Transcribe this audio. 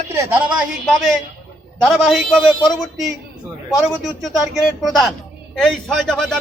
ক্ষেত্রে ধারাবাহিকভাবে পরবর্তী উচ্চতার গ্রেড প্রদান, এই 6 দফা।